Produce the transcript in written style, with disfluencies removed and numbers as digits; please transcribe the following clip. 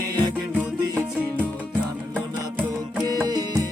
এক নদী ছিল, জানলো না তোকে।